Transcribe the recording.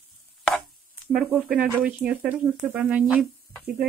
С морковкой надо очень осторожно, чтобы она не пригорела.